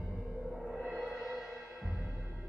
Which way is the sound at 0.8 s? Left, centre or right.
Centre.